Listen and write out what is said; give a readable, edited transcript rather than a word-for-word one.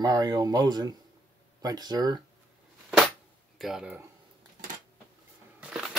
Mario Mosin. Thank you, sir. Got a